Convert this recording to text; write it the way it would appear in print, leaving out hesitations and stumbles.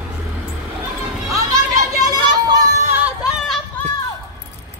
On va gagner, allez la France! Allez la France!